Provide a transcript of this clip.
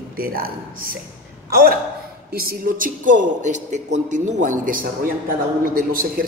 Literal C. Ahora, y si los chicos continúan y desarrollan cada uno de los ejercicios,